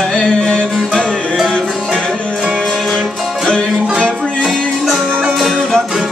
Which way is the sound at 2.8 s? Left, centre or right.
Centre.